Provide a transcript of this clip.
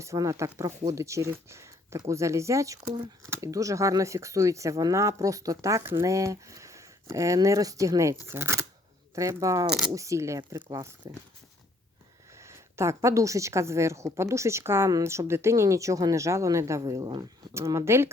Ось вона так проходить через таку залізячку і дуже гарно фіксується. Вона просто так не розтягнеться. Треба усилля прикласти. Так, подушечка зверху. Подушечка, щоб дитині нічого не жало, не давило. Моделька.